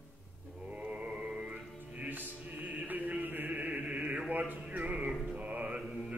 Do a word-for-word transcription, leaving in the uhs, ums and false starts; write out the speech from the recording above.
Oh, deceiving lady, what you've done.